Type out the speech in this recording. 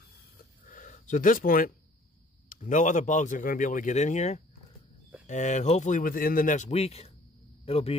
So at this point, no other bugs are going to be able to get in here. And hopefully within the next week, it'll be